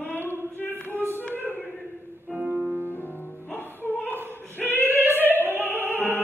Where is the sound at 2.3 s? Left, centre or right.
Right.